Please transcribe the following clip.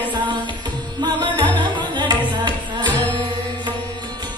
सा म प ध प म ग रे सा.